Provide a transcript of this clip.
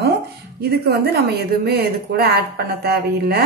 இதுக்கு வந்து நம்ம எதுவுமே இது கூட ஆட் பண்ண தேவையில்லை.